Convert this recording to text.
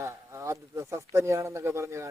ആദ്യത്തെ സസ്തനിയാണെന്നൊക്കെ പറഞ്ഞ്.